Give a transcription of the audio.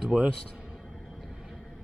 The worst.